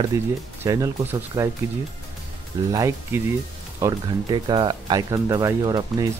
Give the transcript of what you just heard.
दीजिए, चैनल को सब्सक्राइब कीजिए, लाइक कीजिए और घंटे का आइकन दबाइए और अपने इस।